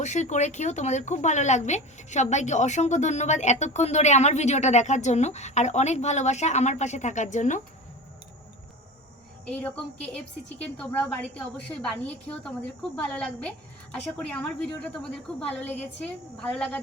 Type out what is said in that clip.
অবশ্যই করে খেয়েও, তোমাদের খুব ভালো লাগবে। সবাইকে অসংখ্য ধন্যবাদ এতক্ষণ ধরে আমার ভিডিওটা দেখার জন্য, আর অনেক ভালোবাসা আমার পাশে থাকার জন্য। এইরকম কেএফসি চিকেন তোমরাও বাড়িতে অবশ্যই বানিয়ে খেয়েও, তোমাদের খুব ভালো লাগবে। আশা করি আমার ভিডিওটা তোমাদের খুব ভালো লেগেছে। ভালো লাগার।